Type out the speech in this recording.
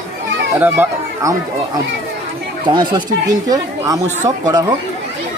একটা আম জামাই ষষ্ঠীর দিনকে আম উৎসব করা হোক।